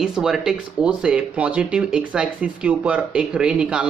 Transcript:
इस vertex O से positive x axis के ऊपर एक रे निकालना।